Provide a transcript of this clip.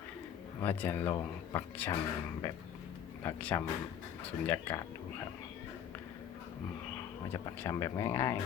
ว่าจะลองปักชำแบบ ปักชำสุญญากาศดูครับ ว่าจะปักชำแบบง่ายๆ